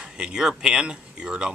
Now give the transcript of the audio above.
In your pen, you're